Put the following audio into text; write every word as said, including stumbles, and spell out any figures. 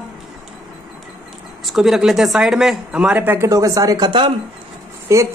इसको भी रख लेते हैं साइड में। हमारे पैकेट हो गए सारे खत्म। एक।